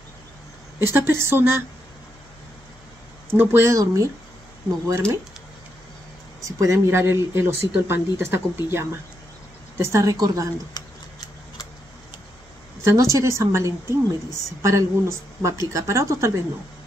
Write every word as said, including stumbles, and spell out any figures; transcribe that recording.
Esta persona no puede dormir, no duerme. Si pueden mirar el, el osito, el pandita, está con pijama. Te está recordando. Esta noche de San Valentín, me dice. Para algunos va a aplicar, para otros tal vez no.